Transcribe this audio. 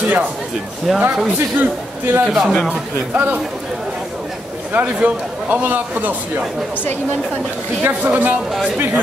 Ja, zoiets. Ik heb zijn naam. Ja, die film. Allemaal naar Parnassia. Is er iemand van de Ik heb er een naam. Spiegel.